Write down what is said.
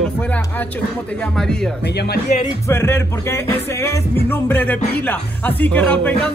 No fuera H, ¿cómo te llamarías? Me llamaría Eric Ferrer porque ese es mi nombre de pila. Así que rapegando.